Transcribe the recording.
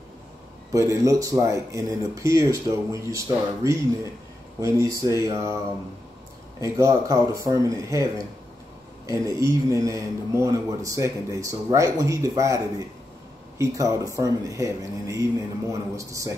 But it looks like, and it appears though, when you start reading it, when he say, and God called the firmament heaven, and the evening and the morning were the second day. So right when he divided it, he called the firmament heaven, and the evening and the morning was the second.